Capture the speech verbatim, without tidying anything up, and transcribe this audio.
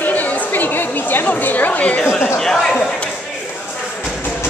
It was pretty good. We demoed it earlier. We demoed it, yeah.